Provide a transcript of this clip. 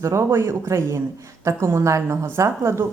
Здорової України та комунального закладу.